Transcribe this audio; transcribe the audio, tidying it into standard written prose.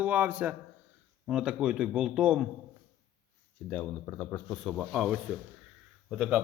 Воно такою той болтом. Чи де воно та приспособа? А, ось. Отака.